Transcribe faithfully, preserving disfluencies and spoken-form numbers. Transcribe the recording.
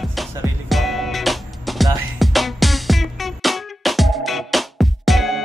Sa sarili ko. Dahil.